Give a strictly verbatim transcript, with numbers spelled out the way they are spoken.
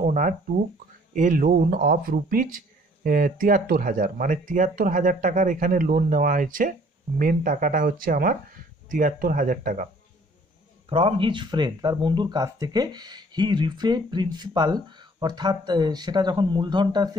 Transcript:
Owner took a loan of rupees তিয়াত্তর হাজার, মানে তিয়াত্তর হাজার টাকার এখানে লোন নেওয়া হয়েছে। মেন টাকাটা হচ্ছে আমার তিয়াত্তর হাজার টাকা। From his friend, তার বন্ধুর কাছ থেকে। হি রিপে প্রিন্সিপাল, অর্থাৎ সেটা যখন মূলধনটা সে